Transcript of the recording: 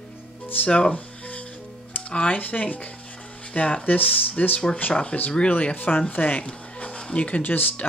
So I think that this workshop is really a fun thing. You can just